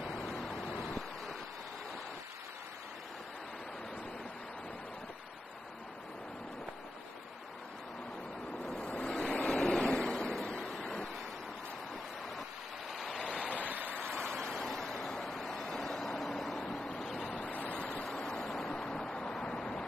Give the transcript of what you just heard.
(no speech)